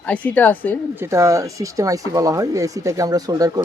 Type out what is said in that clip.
আইসিটা আছে, যেটা সিস্টেম আইসি বলা হয়, এই আইসিটাকে আমরা সোল্ডার করব।